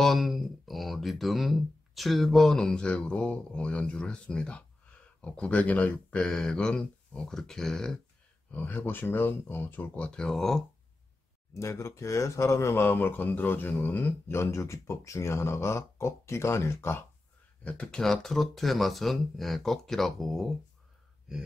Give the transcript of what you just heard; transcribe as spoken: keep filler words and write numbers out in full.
어, 리듬 칠 번 음색으로 어, 연주를 했습니다. 어, 구백이나 육백은 어, 그렇게 어, 해보시면 어, 좋을 것 같아요. 네, 그렇게 사람의 마음을 건드려주는 연주 기법 중에 하나가 꺾기가 아닐까. 예, 특히나 트로트의 맛은 예, 꺾기라고 예,